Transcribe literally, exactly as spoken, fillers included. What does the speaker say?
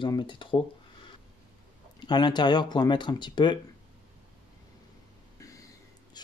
Vous en mettez trop. À l'intérieur, vous pouvez en mettre un petit peu.